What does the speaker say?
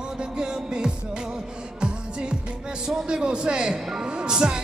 모든 그 미소 아직 꿈에 손들고 say.